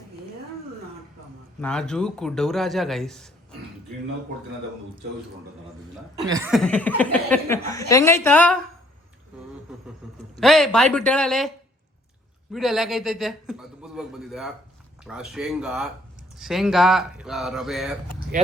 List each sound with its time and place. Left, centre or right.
1.6 s speech: centre
6.1 s speech: centre
10.0 s a sound: centre
10.4 s speech: centre
18.3 s speech: right